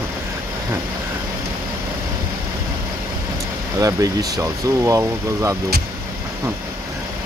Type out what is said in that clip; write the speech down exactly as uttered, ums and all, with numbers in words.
Rebík išiel, cúval dozadu.